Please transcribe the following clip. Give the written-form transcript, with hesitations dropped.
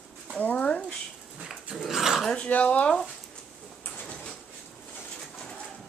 Orange. There's yellow.